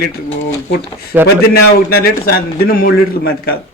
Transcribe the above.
Litre ఒక పూట. పొద్దున్న 1.5 లీటర్, సాయంత్రం దినం 3 లీటర్లు మాది కాదు.